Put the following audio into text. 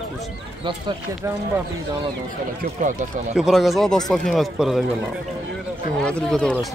Доставка ham bor deydi oladi olsalar, ko'proq olsalar. Ko'proq olsalar доставка ham etib beradi ekanlar. Ko'mir ketaverasizlar.